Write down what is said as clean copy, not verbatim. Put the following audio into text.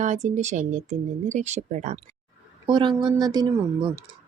പിശാചിന്റെ ശല്യത്തിൽ നിന്ന് രക്ഷപ്പെടാം. ഉറങ്ങുന്നതിനു മുമ്പും.